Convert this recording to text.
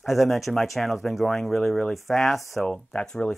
As I mentioned, my channel's been growing really, really fast, so that's really